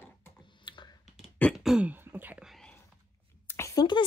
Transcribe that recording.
Okay. I think this